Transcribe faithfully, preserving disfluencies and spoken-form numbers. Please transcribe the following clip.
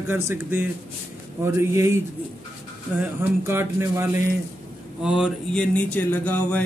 कर सकते हैं। और यही हम काटने वाले हैं और ये नीचे लगा हुआ है।